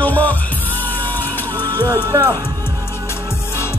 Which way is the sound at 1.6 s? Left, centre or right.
Right.